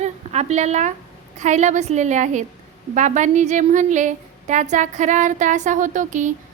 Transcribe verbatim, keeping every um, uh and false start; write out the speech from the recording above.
आपल्याला खायला बसलेले आहेत. बाबांनी जे म्हणले त्याचा खरा अर्थ असा होतो की.